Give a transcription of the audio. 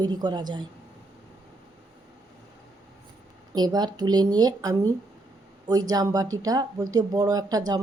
তৈরি করা যায়। এবার তুলে নিয়ে আমি ওই জামবাটিটা বলতে বড় একটা জাম।